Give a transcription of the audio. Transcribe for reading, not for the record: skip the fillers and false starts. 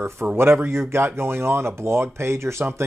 For whatever you've got going on, a blog page or something.